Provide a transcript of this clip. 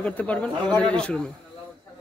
করতে পারবেন আমাদের এই শোরুমে।